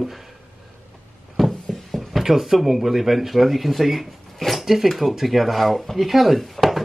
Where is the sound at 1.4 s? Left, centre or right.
Centre.